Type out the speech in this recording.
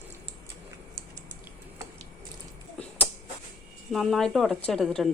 നന്നായിട്ട് ഉടച്ചെടുത്തിട്ടുണ്ട്.